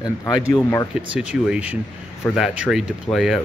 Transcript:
An ideal market situation for that trade to play out.